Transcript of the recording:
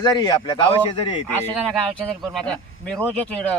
शेजारी आहे, आपल्या गावा शेजारी आहे ते. असू दे ना गावच्या जरी, पण आता मी रोज येतो इकडं.